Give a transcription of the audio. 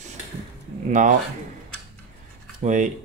Now we